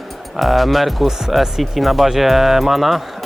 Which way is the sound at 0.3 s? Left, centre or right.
Centre.